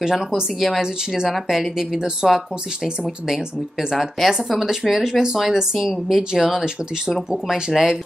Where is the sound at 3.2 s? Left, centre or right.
Centre.